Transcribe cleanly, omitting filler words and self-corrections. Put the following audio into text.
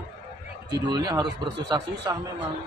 Judulnya harus bersusah-susah memang.